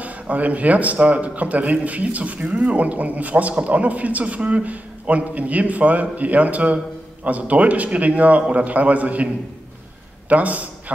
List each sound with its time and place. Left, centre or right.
0.0 s a man's voice: right